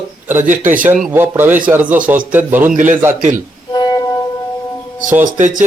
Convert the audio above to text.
Registration व प्रवेश अर्ज संस्थेत भरून दिले जातील. संस्थेचे.